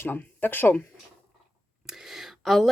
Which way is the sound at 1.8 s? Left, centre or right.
Centre.